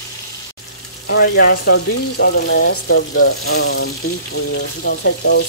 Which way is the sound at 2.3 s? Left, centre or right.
Left.